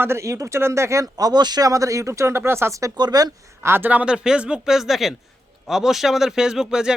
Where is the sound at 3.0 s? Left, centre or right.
Right.